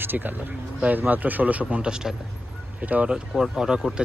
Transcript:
মিষ্টি colour, price মাত্র 1650 টাকা। এটা অর্ডার করতে।